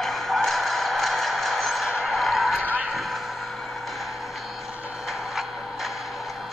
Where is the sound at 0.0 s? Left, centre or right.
Centre.